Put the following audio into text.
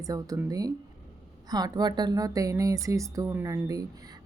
అవుతుంది. హాట్ వాటర్లో తేనె వేసి ఇస్తూ ఉండండి.